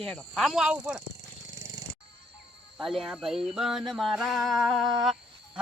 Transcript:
હેડો. હા, હું આવું પડે. અલ્યા ભાઈ બન મારા.